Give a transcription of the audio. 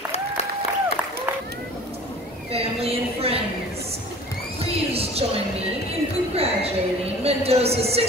Family and friends, please join me in congratulating Mendoza.